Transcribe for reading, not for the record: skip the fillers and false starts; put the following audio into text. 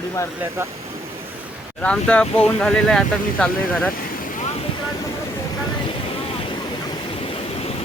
उडी मारल्याचा. तर आमचा पोहून झालेला आहे, आता मी चाललोय घरात.